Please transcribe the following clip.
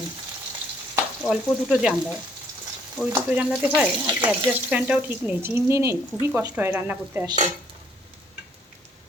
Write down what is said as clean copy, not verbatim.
অল্প দুটো জানলা, ওই দুটো জানলাতে হয়। আর অ্যাডজাস্ট ফ্যানটাও ঠিক নেই, চিমনি নেই, খুবই কষ্ট হয় রান্না করতে আসলে।